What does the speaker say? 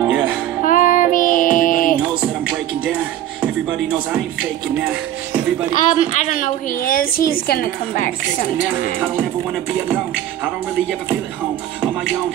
Yeah. Harvey. Everybody knows that I'm breaking down. Everybody knows I ain't faking now. Everybody. I don't know where he is. He's gonna come back sometime. I don't ever wanna be alone. I don't really ever feel at home. On my own.